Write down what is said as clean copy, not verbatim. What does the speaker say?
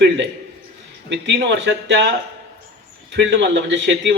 Field आहे. मी 3 वर्षात त्या फील्डमधलं म्हणजे शेती.